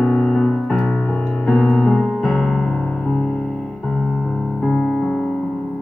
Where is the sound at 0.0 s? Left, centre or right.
Centre.